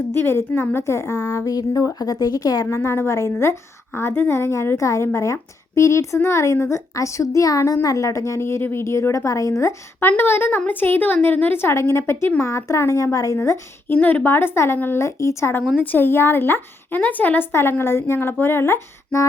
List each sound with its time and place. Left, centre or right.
0.1 s a woman's voice: left
1.5 s a woman's voice: left
2.6 s a woman's voice: left
10.1 s a woman's voice: left
13.8 s a woman's voice: left
15.0 s a woman's voice: left
15.8 s a woman's voice: left